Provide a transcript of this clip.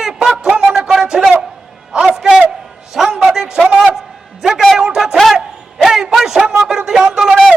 পক্ষ মনে করেছিল। আজকে সাংবাদিক সমাজ জেগে উঠেছে এই বৈষম্য বিরোধী আন্দোলনে।